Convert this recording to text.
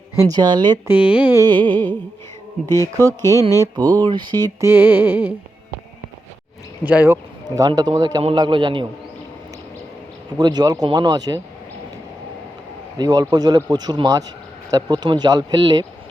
জালেতে দেখো কেনে পড়শিতে। যাই হোক, গানটা তোমাদের কেমন লাগলো জানিও। পুকুরে জল কমানো আছে, এই অল্প জলে প্রচুর মাছ, তাই প্রথমে জাল ফেললে।